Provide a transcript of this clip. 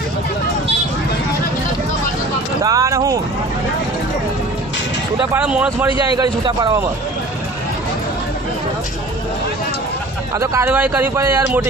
તાન હું છૂટા પાડે, માણસ મળી જાય અહીં છૂટા પાડવામાં. આ તો કાર્યવાહી કરવી પડે યાર મોટી.